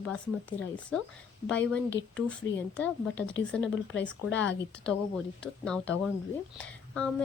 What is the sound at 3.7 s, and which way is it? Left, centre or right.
Speech, left.